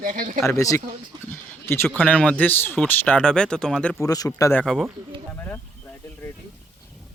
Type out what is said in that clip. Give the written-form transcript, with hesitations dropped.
আর বেশি কিছুক্ষণের মধ্যে শ্যুট স্টার্ট হবে, তো তোমাদের পুরো শ্যুটটা দেখাবো। Camera bridal ready.